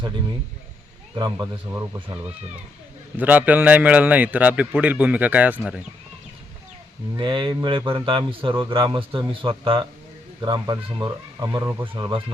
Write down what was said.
साठी मी ग्रामपंचायतसमोर उपोषणाला बसलेलो आहे. जर आपल्याला न्याय मिळाला नाही तर आपली पुढील भूमिका काय असणार आहे? न्याय मिळेपर्यंत आम्ही सर्व ग्रामस्थ, मी स्वतः ग्रामपंचायतसमोर अमरण उपोषणाला बसणार.